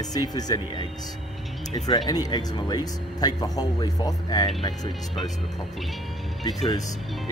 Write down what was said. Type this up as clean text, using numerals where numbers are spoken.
See if there's any eggs. If there are any eggs on the leaves, take the whole leaf off and make sure you dispose of it properly, because